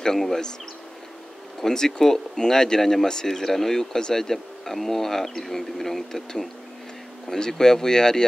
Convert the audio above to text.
Reka nkubaze, ko nzi ko mwagiranye amasezerano y'uko azajya amuha 30,000, ko nzi ko yavuye hariya.